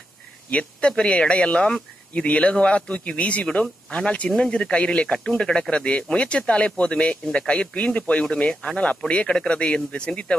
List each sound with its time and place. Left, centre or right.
0.5 s speech: left